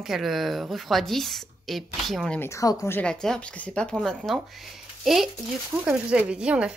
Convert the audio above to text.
Qu'elles refroidissent et puis on les mettra au congélateur puisque c'est pas pour maintenant. Et du coup, comme je vous avais dit, on a fait